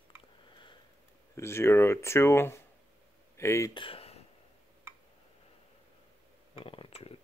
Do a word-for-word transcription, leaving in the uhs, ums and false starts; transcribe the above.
zero two eight one two.